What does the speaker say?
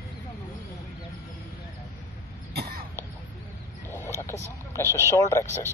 Okay, next shoulder exercise.